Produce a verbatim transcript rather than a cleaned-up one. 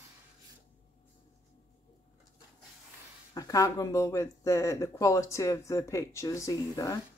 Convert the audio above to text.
I can't grumble with the, the quality of the pictures either.